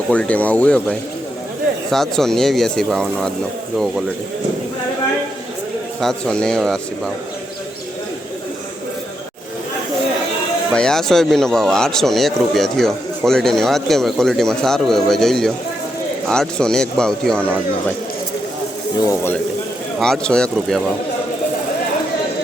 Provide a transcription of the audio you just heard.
ક્વોલિટીમાં આવું હોય ભાઈ. 789 ભાવનો આજનો. જુઓ ક્વોલિટી, 789 ભાવ. ભાઈ, આ સોયાબીનનો ભાવ 801 રૂપિયા થયો. ક્વોલિટીની વાત કરીએ ભાઈ, ક્વોલિટીમાં સારું હોય ભાઈ, જોઈ લ્યો. 801 ભાવ થયો આનો આજનો ભાઈ. જુઓ ક્વોલિટી, 801 રૂપિયા ભાવ.